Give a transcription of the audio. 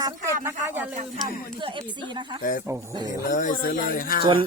ภาพนะคะ อย่าลืมเพื่อ FC นะคะ แต่ โอ้โห เลยซื้อเลยห้า ส่วน